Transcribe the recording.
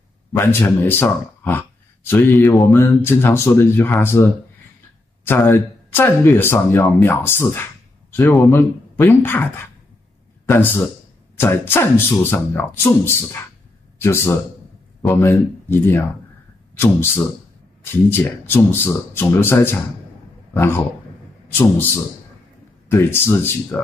完全没事儿了啊。所以我们经常说的一句话是，在战略上要藐视它，所以我们不用怕它，但是在战术上要重视它，就是我们一定要重视体检，重视肿瘤筛查，然后重视对自己的。